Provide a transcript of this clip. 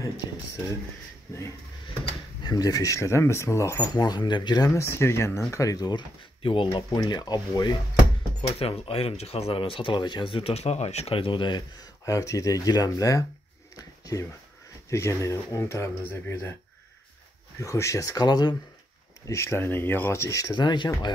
Ikkinchisi MDF ishlardan. Bismillahirrohmanirrohim deb giramiz. Kirgandan koridor, devorlar полный обои. Kvartiramiz ayrim jihozlar bilan sotiladi ekan, aziz yurtdoshlar. Shu koridorda oyoq tagidagi gilamlar. Keyin kirgandan o'ng tarafimizda bu yerda прихожка si qoladi. Eshiklarining yog'och eshiklardan ekan.